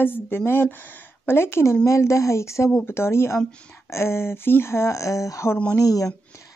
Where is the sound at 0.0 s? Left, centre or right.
Left.